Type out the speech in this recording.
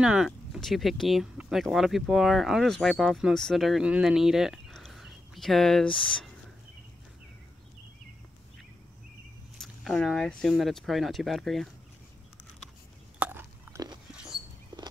Not too picky like a lot of people are. I'll just wipe off most of the dirt and then eat it because I don't know, I assume that it's probably not too bad for you.